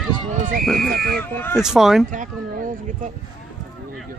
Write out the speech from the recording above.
Just rolls up, gets up really quick. It's fine. Tackle and rolls and gets up.